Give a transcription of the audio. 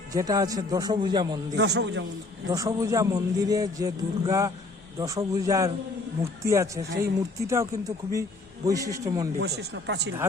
যেটা আছে দশভুজা মন্দির। দশভুজা মন্দির। দশভুজা মন্দিরে যে দুর্গা দশভুজার মূর্তি আছে, সেই মূর্তিটাও কিন্তু খুবই বৈশিষ্ট্যমণ্ডিত, বৈশিষ্ট্য প্রাচীন।